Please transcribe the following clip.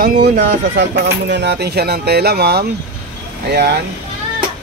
Ang una, sasalpakan muna natin siya ng tela, ma'am. Ayan.